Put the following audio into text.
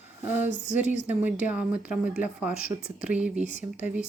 З різними діаметрами для фаршу, це 3,8 та 8.